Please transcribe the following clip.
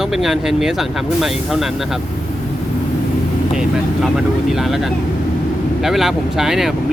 ต้องเป็นงาน handmade สั่งทำขึ้นมาเองเท่านั้นนะครับ โอเคมาเรามาดูทีร้านแล้วกัน แล้วเวลาผมใช้เนี่ยผม